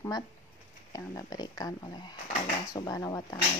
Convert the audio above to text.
Nikmat yang diberikan oleh Allah Subhanahu wa Ta'ala.